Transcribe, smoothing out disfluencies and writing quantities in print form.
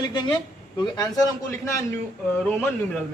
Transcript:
लिख देंगे, क्योंकि आंसर हमको लिखना है रोमन न्यूमरल में।